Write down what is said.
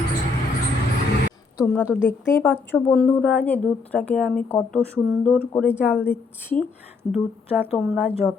তোমরা তো দেখতেই পাচ্ছ বন্ধুরা যে দুধটাকে আমি কত সুন্দর করে জাল দিচ্ছি। দুধটা তোমরা যত